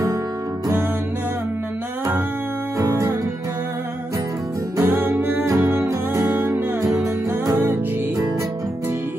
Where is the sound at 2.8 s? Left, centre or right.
Right.